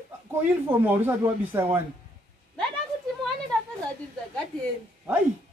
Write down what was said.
Ko uniform hausati wabisa wani? Ndaida kuti muone ndapedza kudiridza gadheni. Hai.